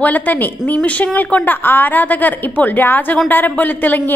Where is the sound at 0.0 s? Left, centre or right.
Left.